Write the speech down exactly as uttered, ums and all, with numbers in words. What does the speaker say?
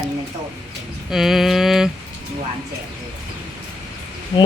ในต้น อืม หวานแซ่บเลย.